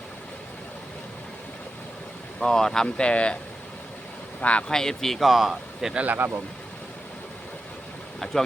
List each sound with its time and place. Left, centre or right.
2.4 s speech: centre
3.0 s speech: left
4.4 s speech: left
4.7 s speech: centre
6.1 s speech: right
8.2 s a sound: centre